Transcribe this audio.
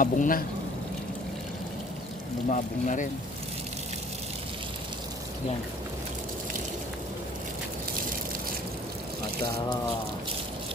Lumabong na. Lumabong na rin. Yan. At